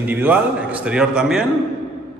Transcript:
Individual, exterior también.